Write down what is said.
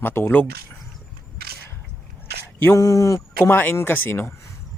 Matulog. Yung kumain kasi, no,